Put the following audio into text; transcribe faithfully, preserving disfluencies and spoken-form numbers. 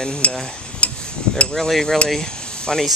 And uh, they're really, really funny.